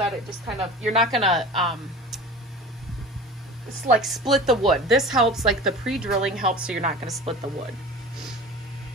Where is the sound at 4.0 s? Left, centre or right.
Centre.